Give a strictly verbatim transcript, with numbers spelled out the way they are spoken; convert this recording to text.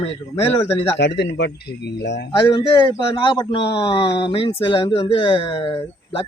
பண்ணிட்டு இருக்கோம். மேல் லெவல் தண்ணி தான். தடுத்து நிப்பாட்டிருக்கீங்களா? அது வந்து இப்போ நாகப்பட்டினம் மெயின்ஸில் வந்து வந்து பிளாக்.